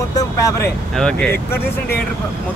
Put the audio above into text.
మొత్తం పేపరే. ఓకే. ఎక్కడ చూసినా థియేటర్.